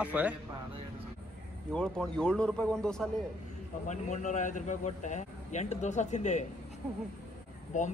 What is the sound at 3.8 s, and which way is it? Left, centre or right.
Speech, left.